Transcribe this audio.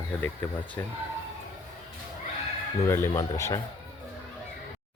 দেখতে পাচ্ছেন নুরালী মাদ্রাসা।